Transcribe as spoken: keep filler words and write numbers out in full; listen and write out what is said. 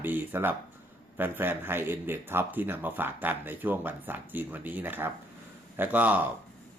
ดีสำหรับแฟนๆ High End Desktop ที่นำมาฝากกันในช่วงวันศาสตร์จีนวันนี้นะครับ แล้วก็